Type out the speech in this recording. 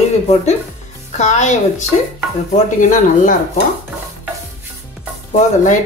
உருவி போட்டு காய வச்சு இதை போட்டிங்கன்னா நல்லாயிருக்கும். போதும். லைட்.